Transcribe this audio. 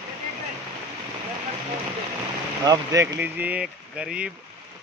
अब देख लीजिए, एक गरीब।